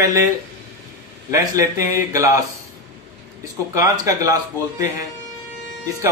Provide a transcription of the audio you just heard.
पहले लेंस लेते हैं, ये ग्लास, इसको कांच का ग्लास बोलते हैं। इसका।